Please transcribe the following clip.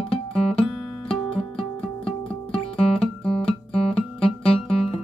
(no speech)